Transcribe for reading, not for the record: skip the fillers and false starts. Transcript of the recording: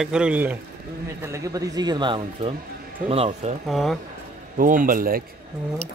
Ko'ringlar. 1 metrligi 120 ming so'm. Bunavsi. Ha. Bu 11lik. Ha.